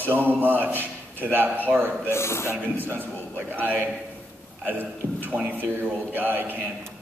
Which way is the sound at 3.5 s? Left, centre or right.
Right.